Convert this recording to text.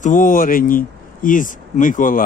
Створені із Миколаєва.